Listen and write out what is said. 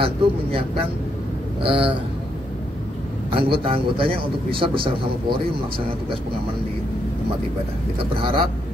Membantu menyiapkan anggota-anggotanya untuk bisa bersama-sama Polri melaksanakan tugas pengamanan di tempat ibadah. Kita berharap.